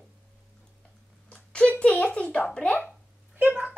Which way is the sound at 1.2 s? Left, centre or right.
Left.